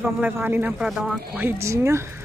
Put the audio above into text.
Vamos levar a Nina pra dar uma corridinha.